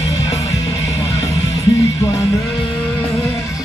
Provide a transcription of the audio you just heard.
Tree climber.